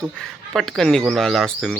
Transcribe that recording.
पटकन निघून आला असतो मी.